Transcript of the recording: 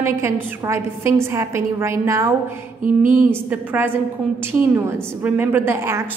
I can describe things happening right now, it means the present continuous. Remember the